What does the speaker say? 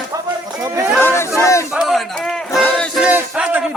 ধানের শীষ।